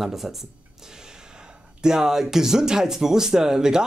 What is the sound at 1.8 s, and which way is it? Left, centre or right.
Speech, centre.